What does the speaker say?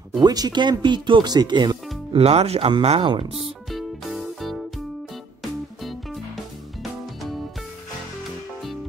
which can be toxic in large amounts.